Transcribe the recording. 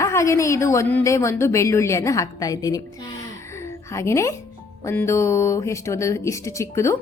ಹಾಗೆಯೇ ಇದು ಒಂದೇ ಒಂದು ಬೆಳ್ಳುಳ್ಳಿಯನ್ನು ಹಾಕ್ತಾ ಇದ್ದೀನಿ. ಹಾಗೆಯೇ ಒಂದು ಇಷ್ಟು ಚಿಕ್ಕದು.